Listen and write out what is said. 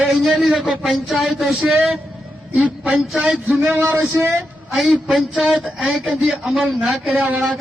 અહીંયાની લોકો પંચાયત હશે, એ પંચાયત જિમ્મેવાર હશે. અહીં પંચાયત એ કદી અમલ ના કર્યા વાળા.